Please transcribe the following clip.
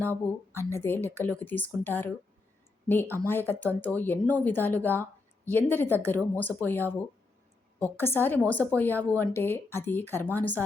అన్నదే లెక్కలోకి తీసుకుంటారు. నీ అమాయకత్వంతో ఎన్నో విధాలుగా ఎందరి దగ్గరో మోసపోయావు. ఒక్కసారి మోసపోయావు అంటే అది కర్మానుసారం.